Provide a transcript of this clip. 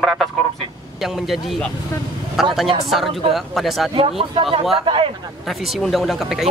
Memberantas korupsi. Yang menjadi tanda tanya besar juga pada saat ini bahwa revisi Undang-Undang KPK.